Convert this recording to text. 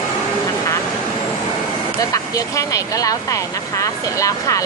นะคะ จะตักเยอะแค่ไหนก็แล้วแต่นะคะ เสร็จแล้วค่ะ